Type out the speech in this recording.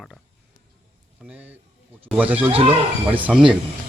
মানে কচু বাচা চলছিল বাড়ির সামনেই একদম।